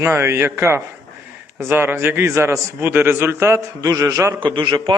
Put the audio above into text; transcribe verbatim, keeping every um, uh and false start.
Знаю, яка зараз, який зараз буде результат. Дуже жарко, дуже.